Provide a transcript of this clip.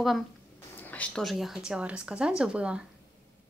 Что же я хотела рассказать, забыла.